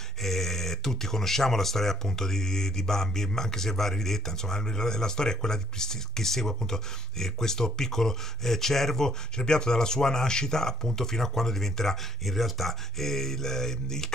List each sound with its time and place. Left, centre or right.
0.2 s speech: centre